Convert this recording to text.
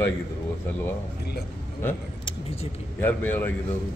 ಆಗಿದ್ರು ಅಲ್ವಾ? ಇಲ್ಲ. ಬಿಜೆಪಿ. ಯಾರು ಮೇಯರ್ ಆಗಿದ್ದವರು?